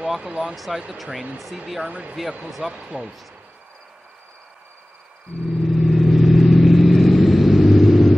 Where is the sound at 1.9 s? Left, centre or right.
Right.